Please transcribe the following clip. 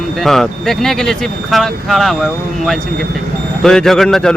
देखने के लिए सिर्फ खड़ा खड़ा हुआ है, वो मोबाइल छीन के फेंक दिया। तो ये झगड़ना चालू।